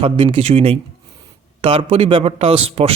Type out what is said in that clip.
7 দিন কিছুই নেই। তারপরই ব্যাপারটা স্পষ্ট।